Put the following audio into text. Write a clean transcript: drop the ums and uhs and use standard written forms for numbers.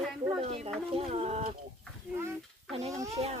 Cú đường cái xe thằng này trong xe.